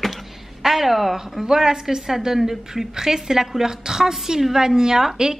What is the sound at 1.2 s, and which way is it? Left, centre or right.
A woman's voice, centre.